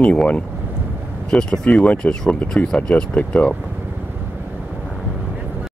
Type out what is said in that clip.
One just a few inches from the tooth I just picked up.